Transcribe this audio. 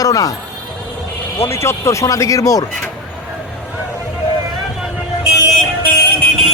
না, মণিচত্বর সোনাদিঘির মোড়।